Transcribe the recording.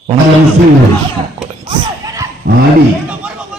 வணக்கம். ஆடி.